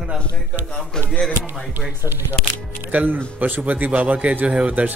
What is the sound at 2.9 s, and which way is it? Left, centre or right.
A man's voice, right.